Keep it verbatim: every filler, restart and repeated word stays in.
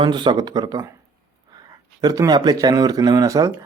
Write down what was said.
सर्वांचं स्वागत करतो. जर तुम्ही आपल्या चॅनलवरती नवीन असाल.